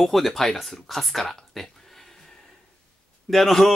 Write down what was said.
方でパイラするカスカラ。ね。で、